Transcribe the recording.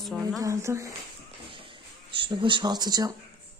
Sonra geldim. Şunu boşaltacağım.